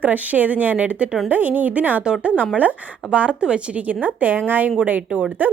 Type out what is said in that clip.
Crush ചെയ്ത് ഞാൻ എടുത്തിട്ടുണ്ട്. ഇനി ഇതിനകത്തോട്ട് നമ്മൾ വറുത്ത് വെച്ചിരിക്കുന്ന തേങ്ങായും കൂടെ ഇട്ട് കൊടുത്ത്